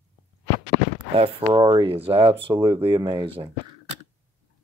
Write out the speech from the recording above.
That Ferrari is absolutely amazing.